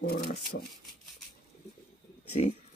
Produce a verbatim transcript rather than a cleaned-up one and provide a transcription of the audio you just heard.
Corazón. ¿Sí?